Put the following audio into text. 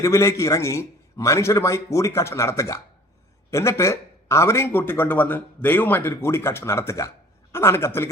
തെരുവിലേക്ക് ഇറങ്ങി മനുഷ്യരുമായി കൂടിക്കാഴ്ച നടത്തുക. എന്നിട്ട് അവരെയും കൂട്ടിക്കൊണ്ടുവന്ന് ദൈവമായിട്ടൊരു കൂടിക്കാഴ്ച നടത്തുക. അതാണ് കത്തോലിക്ക.